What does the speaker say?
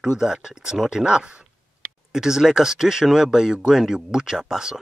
Do that. It's not enough. It is like a situation whereby you go and you butcher a person.